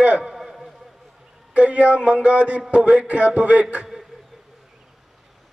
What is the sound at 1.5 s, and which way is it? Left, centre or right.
A man's voice, right.